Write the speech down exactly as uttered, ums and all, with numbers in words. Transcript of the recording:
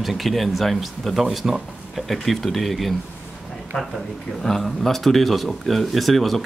And kidney enzymes. The dog is not active today again. I parked the vehicle. Uh, last two days was uh, yesterday was okay.